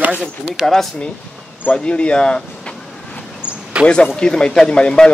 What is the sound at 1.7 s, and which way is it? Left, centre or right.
Speech, left.